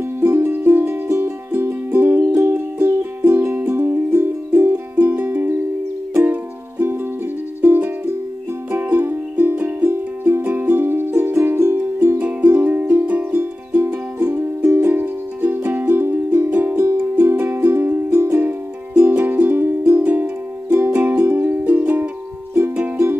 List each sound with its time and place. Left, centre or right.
0.0 s music: right
2.1 s music: right
2.5 s music: right